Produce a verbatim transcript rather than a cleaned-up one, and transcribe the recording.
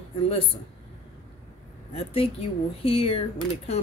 And listen. I think you will hear when it comes.